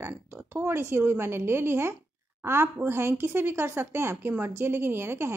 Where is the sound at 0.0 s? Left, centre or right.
Right.